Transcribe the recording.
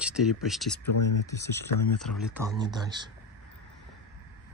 4 почти с половиной тысяч километров летал, не дальше.